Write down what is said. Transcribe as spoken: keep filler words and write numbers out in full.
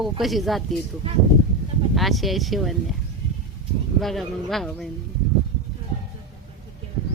कशी जाते तू. अशी आहे शिवण्या. बघा मग भावा बहिणी.